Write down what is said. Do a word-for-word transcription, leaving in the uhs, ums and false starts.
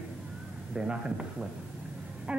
They're not gonna slip. And